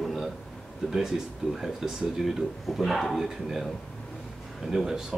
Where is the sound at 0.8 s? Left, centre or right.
Centre.